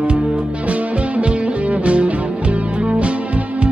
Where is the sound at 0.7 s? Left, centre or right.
Right.